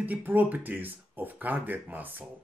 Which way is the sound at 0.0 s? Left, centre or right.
Right.